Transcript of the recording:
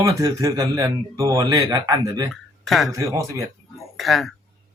มันถือกันอันตัวเลขอันเด้อ ค่ะ ถือ 61 ค่ะ